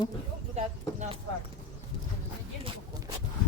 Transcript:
Туда на асфальт. Через неделю покормим.